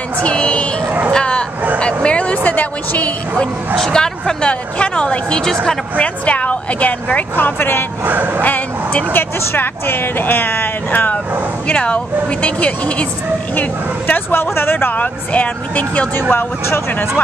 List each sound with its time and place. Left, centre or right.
0.2 s speech: left
1.1 s bow-wow: centre
2.0 s a woman's voice: left
3.7 s speech: centre
5.9 s a woman's voice: left
8.0 s speech: right
8.4 s speech: left
9.5 s speech: left
11.6 s a woman's voice: left
13.6 s speech: left
16.2 s speech: left